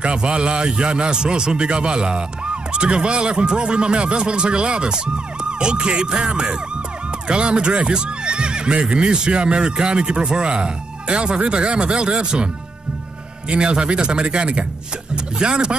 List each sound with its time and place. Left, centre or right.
0.0 s a man's voice: right
13.5 s a man's voice: right